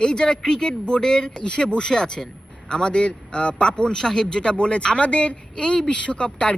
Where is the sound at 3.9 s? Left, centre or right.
Centre.